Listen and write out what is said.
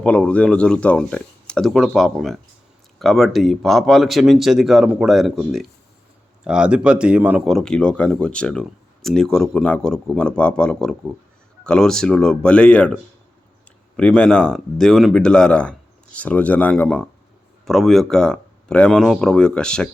హృదయంలో జరుగుతూ ఉంటాయి. అది కూడా పాపమే. కాబట్టి ఈ పాపాలు క్షమించే అధికారం కూడా ఆయనకుంది. ఆ అధిపతి మన కొరకు ఈ లోకానికి వచ్చాడు. నీ కొరకు, నా కొరకు, మన పాపాల కొరకు కల్వరి శిలువలో బలయ్యాడు. ప్రియమైన దేవుని బిడ్డలారా, సర్వజనాంగమా, ప్రభు యొక్క ప్రేమను, ప్రభు యొక్క శక్తి.